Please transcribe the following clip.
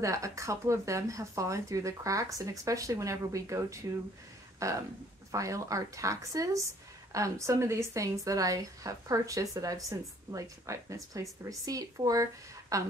That a couple of them have fallen through the cracks, and especially whenever we go to file our taxes, some of these things that I have purchased that I've since, like, I've misplaced the receipt for.